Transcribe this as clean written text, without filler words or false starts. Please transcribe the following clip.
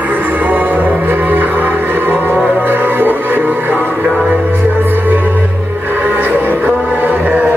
Won't you come guide just me? Take